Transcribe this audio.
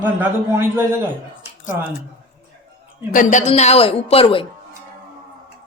ગંધા તો પાણી જ હોય છે કે. ગંધાતું ના હોય, ઉપર હોય.